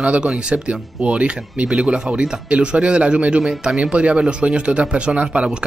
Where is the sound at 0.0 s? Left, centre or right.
Right.